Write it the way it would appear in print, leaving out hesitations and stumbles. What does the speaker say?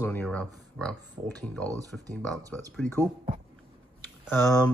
Only around $14, 15 bucks, but it's pretty cool.